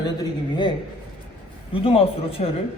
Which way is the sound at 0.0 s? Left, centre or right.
Centre.